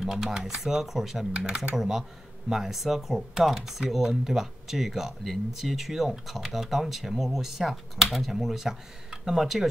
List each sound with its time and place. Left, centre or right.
0.0 s speech: centre
1.3 s speech: right
1.8 s speech: centre